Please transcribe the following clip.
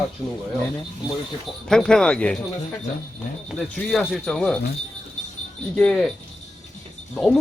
주는 거예요. 네네. 뭐 이렇게 팽팽하게. 처음에 살짝. 네. 근데 주의하실 점은 이게 너무